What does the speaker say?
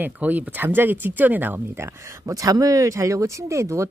거의 잠자기 직전에 나옵니다. 뭐 잠을 자려고 침대에 누웠.